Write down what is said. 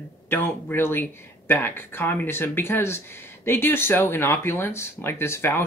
don't really back communism, because they do so in opulence, like this